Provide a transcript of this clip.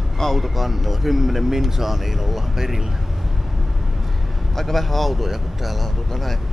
Autokannella 10 minsaa, niin ollaan perillä. Aika vähän autoja, kun täällä on näin.